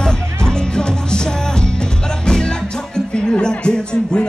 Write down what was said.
I may come out shy, but I feel like talking, feel like dancing when.